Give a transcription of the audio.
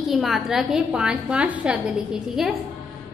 की मात्रा के 5-5 शब्द लिखिए, ठीक है।